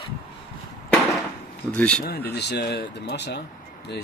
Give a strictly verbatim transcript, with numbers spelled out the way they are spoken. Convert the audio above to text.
Dat is... Ja, dit is uh, de massa.